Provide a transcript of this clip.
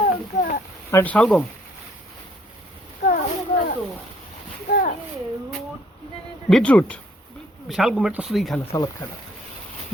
আর একটা শালগম, বিটরুট। শালগমের তো শুধুই খানা, সালাদ খানা।